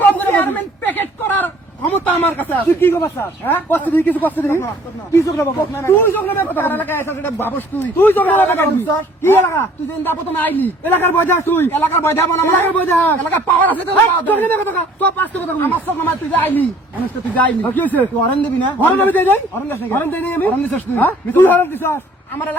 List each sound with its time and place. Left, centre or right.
0.0 s a sound: left
2.0 s a man's voice: left
5.1 s speech: left
5.5 s a man's voice: left
7.0 s a man's voice: left